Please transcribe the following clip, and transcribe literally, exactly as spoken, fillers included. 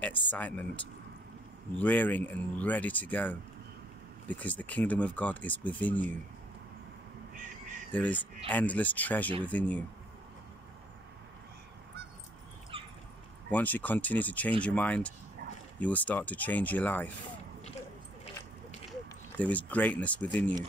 Excitement, rearing and ready to go, because the kingdom of God is within you. There is endless treasure within you. Once you continue to change your mind, you will start to change your life. There is greatness within you.